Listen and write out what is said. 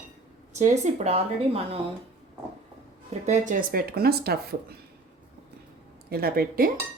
చేసి ఇప్పుడు ఆల్రెడీ మనం ప్రిపేర్ చేసి పెట్టుకున్న స్టఫ్ ఇలా పెట్టి.